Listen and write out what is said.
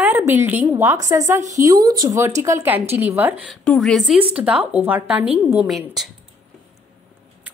Building works as a huge vertical cantilever to resist the overturning moment.